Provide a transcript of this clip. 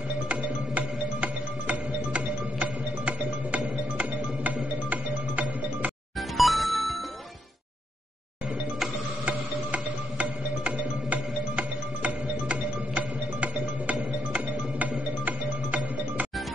(no speech)